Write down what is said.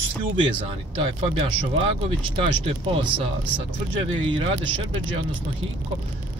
Svi uvezani, taj Fabijan Šovagović, taj što je pao sa tvrđave i Rade Šerbedžija, odnosno Hinko.